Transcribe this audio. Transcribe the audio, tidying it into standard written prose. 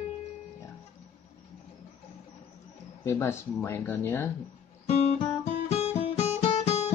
Ya. Bebas memainkannya.